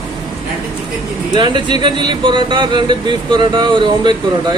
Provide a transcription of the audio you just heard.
രണ്ട് chicken chilli parotta, രണ്ട് beef parotta, ഒരു ഓംലേറ്റ് പൊറോട്ട.